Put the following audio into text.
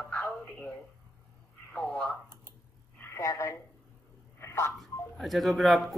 Code is 475। अच्छा, तो अगर आपको